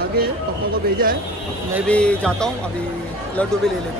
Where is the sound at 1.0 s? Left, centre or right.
Right.